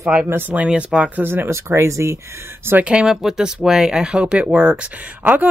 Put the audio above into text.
5 miscellaneous boxes, and it was crazy. So I came up with this way. I hope it works. I'll go